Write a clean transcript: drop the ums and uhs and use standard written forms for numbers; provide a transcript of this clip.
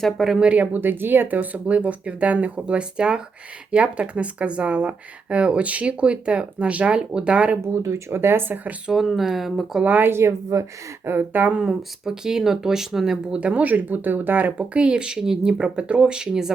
Це перемир'я буде діяти, особливо в південних областях. Я б так не сказала. Очікуйте, на жаль, удари будуть. Одеса, Херсон, Миколаїв, там спокійно точно не буде. Можуть бути удари по Київщині, Дніпропетровщині.